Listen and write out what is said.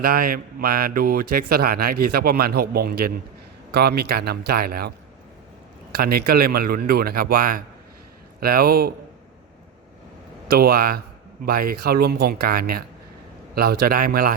ได้มาดูเช็คสถานะอีกทีสักประมาณ6โมงเย็นก็มีการนำจ่ายแล้ว คราวนี้ก็เลยมาลุ้นดูนะครับว่า แล้ว ตัว ใบเข้าร่วมโครงการเนี่ย เราจะได้เมื่อไหร่